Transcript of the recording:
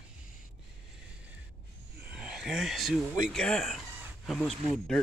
Okay, see what we got. How much more dirt?